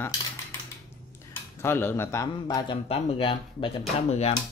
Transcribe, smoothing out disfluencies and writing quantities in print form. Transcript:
Khối lượng là 380 g, 360 g.